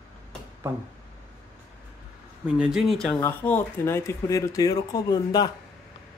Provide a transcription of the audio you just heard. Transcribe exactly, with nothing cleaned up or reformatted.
パン。みんなジュニちゃんがほーって泣いてくれると喜ぶんだ。